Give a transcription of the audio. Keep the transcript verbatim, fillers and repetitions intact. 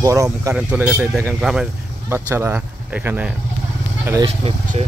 গরম, কারেন্ট চলে গেছে। দেখেন গ্রামের বাচ্চারা এখানে রেস্ট নিচ্ছে।